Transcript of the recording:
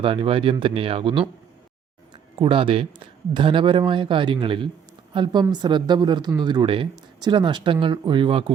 അനിവാര്യം തന്നെയാകുന്നു. കൂടാതെ ധനപരമായ കാര്യങ്ങളിൽ അല്പം ശ്രദ്ധ പുലർത്തുന്നതിലൂടെ ചില നഷ്ടങ്ങൾ ഒഴിവാക്കുവാൻ.